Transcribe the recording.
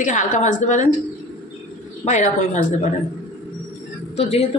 থেকে হালকা ভাজতে পারেন বা এরকমই ভাজতে পারেন। তো যেহেতু